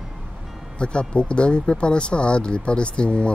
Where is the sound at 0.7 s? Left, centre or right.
Left.